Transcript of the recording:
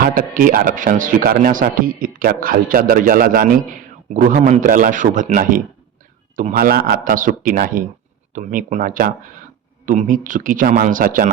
10% आरक्षण स्वीकारण्यासाठी इतक्या खालच्या दर्जाला जाणे गृहमंत्र्याला शोभत नाही. तुम्हाला आता सुट्टी नाही. तुम्ही चुकीच्या माणसाच्या.